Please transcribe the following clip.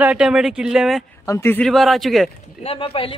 आटेमडी किले में हम तीसरी बार आ चुके हैं। नहीं, मैं पहली।